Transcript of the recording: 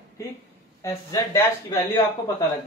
ठीक, S Z dash की value आपको पता लग।